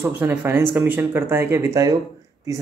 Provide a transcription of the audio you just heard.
Option है finance commission करता है क्या, वित्त आयोग। तीसरा।